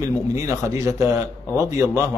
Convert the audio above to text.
المؤمنين خديجة رضي الله.